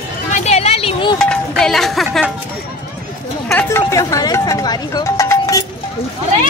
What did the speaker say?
मैं डेला ली हूँ, डेला। 10 रुपया हमारे संगवारी हो।